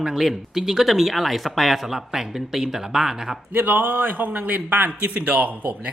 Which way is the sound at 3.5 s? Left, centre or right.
Right.